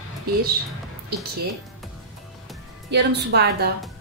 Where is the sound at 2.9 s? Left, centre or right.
Right.